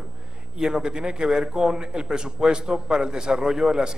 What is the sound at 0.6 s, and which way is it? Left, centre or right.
A man's voice, centre.